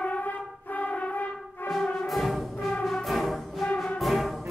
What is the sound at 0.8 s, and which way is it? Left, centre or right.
Brass instrument, left.